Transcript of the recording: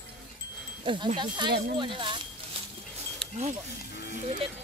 เออ มาแล่นนำ